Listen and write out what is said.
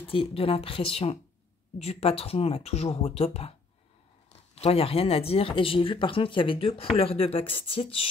De l'impression du patron, bah, toujours au top. Il n'y a rien à dire. Et j'ai vu par contre qu'il y avait deux couleurs de backstitch.